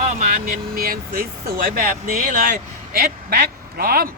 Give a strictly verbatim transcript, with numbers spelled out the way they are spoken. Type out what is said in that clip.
มาเนียนๆ สวยๆ แบบนี้เลย S Black พร้อม